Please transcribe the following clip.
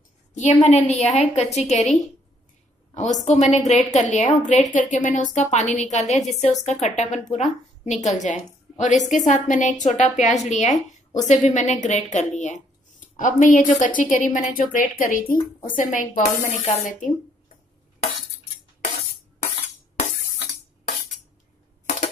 ये मैंने लिया है कच्ची कैरी, उसको मैंने ग्रेट कर लिया है और ग्रेट करके मैंने उसका पानी निकाल लिया जिससे उसका खट्टापन पूरा निकल जाए। और इसके साथ मैंने एक छोटा प्याज लिया है, उसे भी मैंने ग्रेट कर लिया है। अब मैं ये जो कच्ची कैरी मैंने जो ग्रेट करी थी उसे मैं एक बाउल में निकाल लेती हूँ।